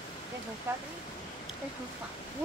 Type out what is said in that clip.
Eso está rico. Eso está.